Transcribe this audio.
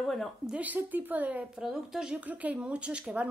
Bueno, de ese tipo de productos yo creo que hay muchos que van